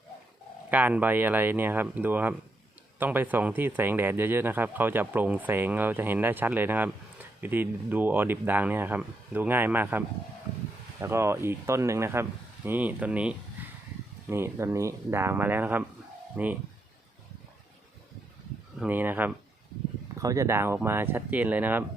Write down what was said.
ก้านใบอะไรเนี่ยครับ ดูครับ ต้องไปส่องที่แสงแดดเยอะๆนะครับ เขาจะโปร่งแสงเราจะเห็นได้ชัดเลยนะครับ วิธีดูออดิบด่างเนี่ยครับ ดูง่ายมากครับ แล้วก็อีกต้นหนึ่งนะครับ นี่ต้นนี้ นี่ต้นนี้ด่างมาแล้วนะครับ นี่นะครับ เขาจะด่างออกมาชัดเจนเลยนะครับ